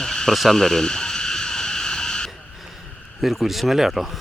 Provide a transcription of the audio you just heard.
പ്രശാന്ത് അരവിന്ദ്. ഇതൊരു കുരിശുമല കേട്ടോ.